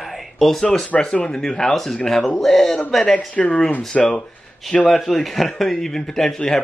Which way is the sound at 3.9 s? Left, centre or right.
Centre.